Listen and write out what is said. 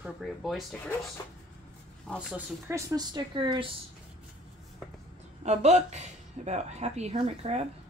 Appropriate boy stickers. Also some Christmas stickers. A book about Happy Hermit Crab.